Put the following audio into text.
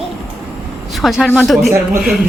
শশার মতো। শশার মতো।